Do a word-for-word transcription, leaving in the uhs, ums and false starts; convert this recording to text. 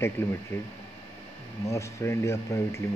Tech Limited, Master India Private Limited.